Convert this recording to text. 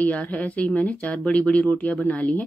तैयार है। ऐसे ही मैंने 4 बड़ी बड़ी रोटियां बना ली हैं।